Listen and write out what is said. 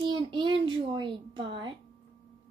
An Android bot.